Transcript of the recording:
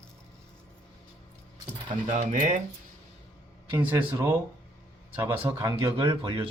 한 다음에 핀셋으로 잡아서 간격을 벌려줍니다.